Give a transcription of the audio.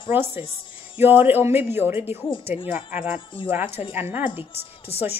Process. Or maybe you're already hooked and you are actually an addict to social.